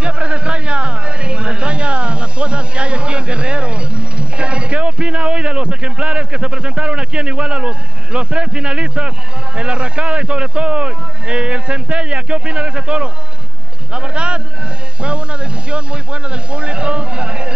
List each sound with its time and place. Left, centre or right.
0.0 s speech: right